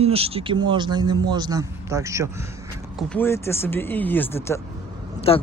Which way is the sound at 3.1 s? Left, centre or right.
Centre.